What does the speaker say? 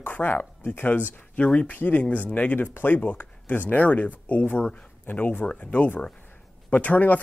Crap, because you're repeating this negative playbook, this narrative over and over and over. But turning off